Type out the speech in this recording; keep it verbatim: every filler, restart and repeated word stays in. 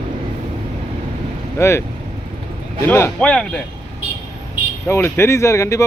ஏய், என்ன? போயாங்கிட்ட. சார், உங்களுக்கு தெரியும் சார், கண்டிப்பாக.